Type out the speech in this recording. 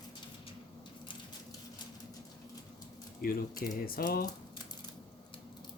이렇게 해서.